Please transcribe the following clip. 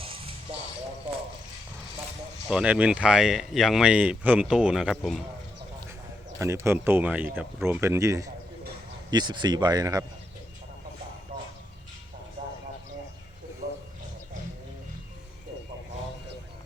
ตอนแอดมินไทยยังไม่เพิ่มตู้นะครับผม อันนี้เพิ่มตู้มาอีกครับ รวมเป็น24ใบนะครับ